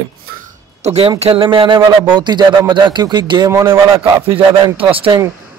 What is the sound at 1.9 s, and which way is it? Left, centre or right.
Speech, right.